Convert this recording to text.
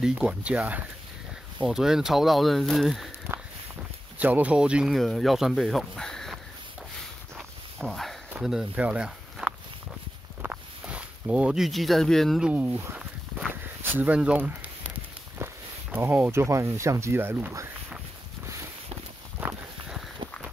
李管家，哦，昨天操到真的是脚都抽筋了，腰酸背痛。哇，真的很漂亮。我预计在这边录10分钟，然后就换相机来录。